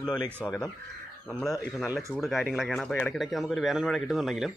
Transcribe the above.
ബ്ലോയിലേക്ക് സ്വാഗതം. നമ്മൾ ഇപ്പോൾ നല്ല ചൂട് കാര്യങ്ങളൊക്കെയാണ്. അപ്പോൾ ഇടയ്ക്കിടയ്ക്ക് നമുക്കൊരു വേനൽ മഴ കിട്ടുന്നുണ്ടെങ്കിലും.